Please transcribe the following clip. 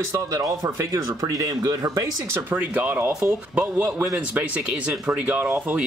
Thought that all of her figures were pretty damn good. Her basics are pretty god-awful, but what women's basic isn't pretty god-awful?